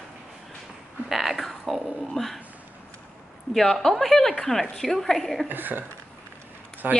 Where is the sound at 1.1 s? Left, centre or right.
Centre.